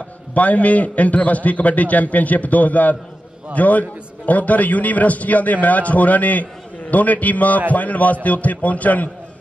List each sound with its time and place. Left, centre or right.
0.3 s a man's voice: left